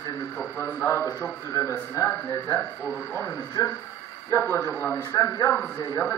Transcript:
Mikropların daha da çok üremesine neden olur. Onun için yapılacak olan işlem yalnızca yanık.